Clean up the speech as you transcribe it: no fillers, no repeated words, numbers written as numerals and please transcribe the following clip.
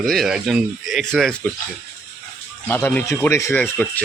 একজন এক্সারসাইজ করছে, মাথা নিচু করে এক্সারসাইজ করছে।